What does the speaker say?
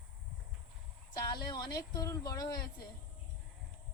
চালে অনেক তরুল বড় হয়েছে।